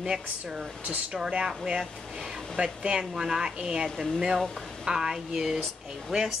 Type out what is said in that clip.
Mixer to start out with, but then when I add the milk, I use a whisk.